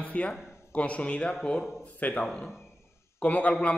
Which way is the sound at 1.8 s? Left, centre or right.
Left.